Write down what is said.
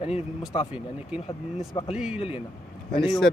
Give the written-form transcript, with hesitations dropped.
يعني المصطافين، يعني كاين واحد النسبة قليله اللي هنا. يعني.